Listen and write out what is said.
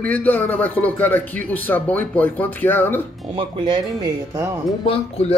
A Ana vai colocar aqui o sabão em pó. E quanto que é, Ana? Uma colher e meia, tá? Uma colher.